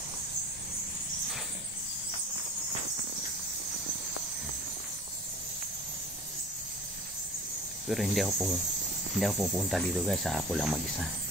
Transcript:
Pero hindi ako pupunta dito guys, ako lang mag-isa.